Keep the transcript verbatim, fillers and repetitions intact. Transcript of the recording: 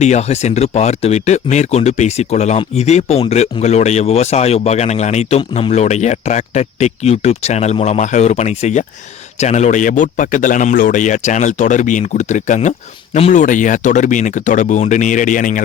நேரடியாக சென்று பார்த்துவிட்டு மேற்கொண்டு பேசிக்கொள்ளலாம். இதே போன்று உங்களுடைய விவசாய உபகரணங்கள் அனைத்தும் நம்மளுடைய tractor tech YouTube channel மூலமாக விற்பனை செய்ய சேனலோடைய எபோட் பக்கத்தில் நம்மளுடைய சேனல் தொடர்பு எண் கொடுத்துருக்காங்க. நம்மளுடைய தொடர்பு எண்ணுக்கு தொடர்பு கொண்டு நேரடியாக நீங்கள்.